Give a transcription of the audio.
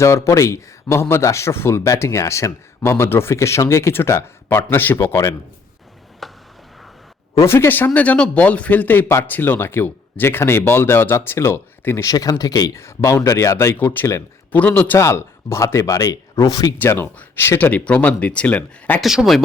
যাওয়ার পরেই মোহাম্মদ আশরাফুল ব্যাটিংয়ে আসেন। মোহাম্মদ রফিকের সঙ্গে কিছুটা পার্টনারশিপও করেন। রফিকের সামনে যেন বল ফেলতেই পারছিল না কেউ। যেখানে বল দেওয়া যাচ্ছিল তিনি সেখান থেকেই বাউন্ডারি আদায় করছিলেন। পুরনো চাল ভাতে বাড়ে, রফিক যেন সেটারই প্রমাণ দিচ্ছিলেন। একটা সময়।